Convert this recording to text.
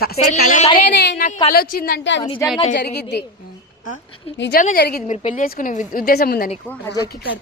సరేనే, నాకు కల వచ్చిందంటే అది నిజంగా జరిగిద్ది, నిజంగా జరిగిద్ది. మీరు పెళ్లి చేసుకునే ఉద్దేశం ఉందా నీకు అజయ్కి?